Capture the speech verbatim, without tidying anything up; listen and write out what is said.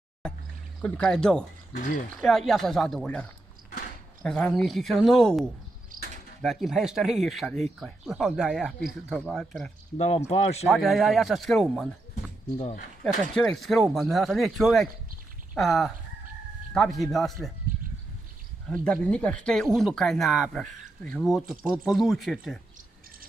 Ko bi kaj do. Gdje? Ja, ja sam zadovoljan. Ja sam niti črnovu. Da ti me starejša nekaj. Onda ja pišu to vatra. Da vam paše. Pa ja, ja sam skroman. Da. Ja sam čovjek skroman, ja sam ne čovjek, a, kako bi ti objasnil, da bi nekaj šte uno kaj napraš v životu, po, polučite.